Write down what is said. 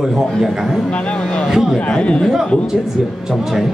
Mời họ nhà gái. Khi nhà gái uống hết 4 chén rượu trong chén.